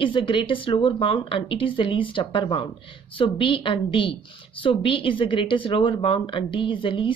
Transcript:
Is the greatest lower bound and it is the least upper bound. So B and D. So B is the greatest lower bound and D is the least.